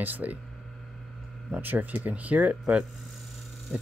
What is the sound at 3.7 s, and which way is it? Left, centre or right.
Speech, right.